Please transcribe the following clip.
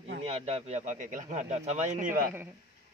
Ini ada ya pakai gelang adat sama ini, Pak.